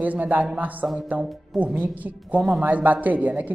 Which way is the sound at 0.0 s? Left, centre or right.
Right.